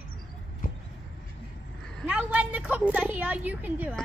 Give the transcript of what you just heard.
Now when the cops are here, you can do it.